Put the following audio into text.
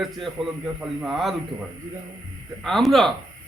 চেয়ে কলঙ্কের কালিমা আর হইতে পারে না। আমরা।